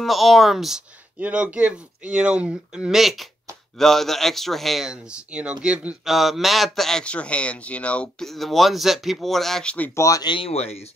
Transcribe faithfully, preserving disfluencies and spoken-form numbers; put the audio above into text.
The arms, you know, give, you know, Mick the, the extra hands, you know, give uh, Matt the extra hands, you know, the ones that people would actually bought anyways.